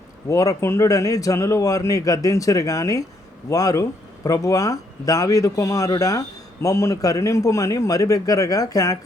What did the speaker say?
ఊరకుండుడని జనులు వారిని గద్దించిరి గాని వారు, ప్రభువా, దావీదు కుమారుడా, మమ్మును కరుణింపుమని మరి బిగ్గరగా కేక.